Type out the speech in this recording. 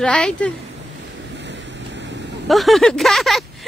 Right? Oh, God.